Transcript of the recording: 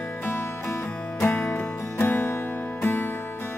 (no speech)